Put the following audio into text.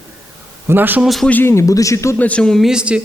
В нашому служінні, будучи тут, на цьому місці,